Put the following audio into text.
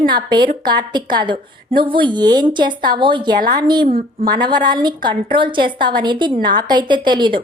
నా పేరు కార్తిక్ కాదు. నువ్వు ఏం చేస్తావో, ఎలా నీ మనవరాల్ని కంట్రోల్ చేస్తావనేది నాకైతే తెలీదు.